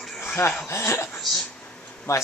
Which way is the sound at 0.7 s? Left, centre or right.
Left.